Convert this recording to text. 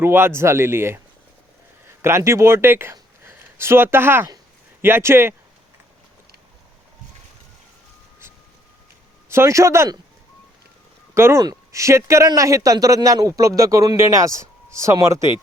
सुरुवात झालेली आहे. क्रांती बोरटेक स्वतः याचे संशोधन करून शेतकऱ्यांना हे तंत्रज्ञान उपलब्ध करून देण्यास समर्थ आहेत.